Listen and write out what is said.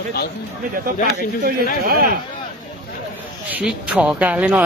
Sib tshom kiag li no.